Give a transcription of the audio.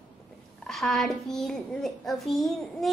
Hard feeling.